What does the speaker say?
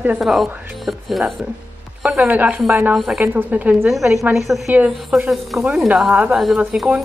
Sie das aber auch spritzen lassen. Und wenn wir gerade schon bei Nahrungsergänzungsmitteln sind, wenn ich mal nicht so viel frisches Grün da habe, also was wie